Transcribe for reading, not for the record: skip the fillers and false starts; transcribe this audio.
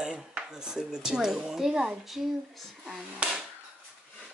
Let's see what you're doing. Wait, they got juice. I know.